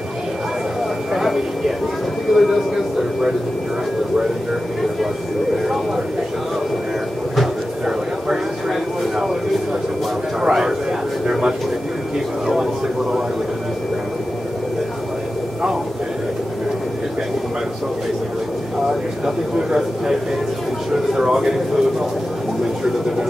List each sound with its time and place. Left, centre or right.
1.1 s a sound: centre
2.3 s speech: centre
7.8 s vehicle: centre
10.4 s speech: centre
18.9 s speech: centre